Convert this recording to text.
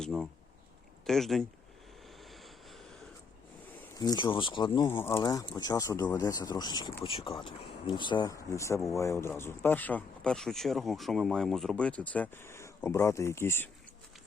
Тиждень. Нічого складного, але по часу доведеться трошечки почекати. Не все буває одразу. В першу чергу, що ми маємо зробити, це обрати якісь.